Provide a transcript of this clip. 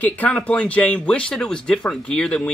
It kind of plain Jane. Wish that it was different gear than we